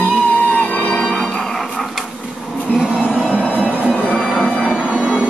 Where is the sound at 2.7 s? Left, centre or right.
Centre.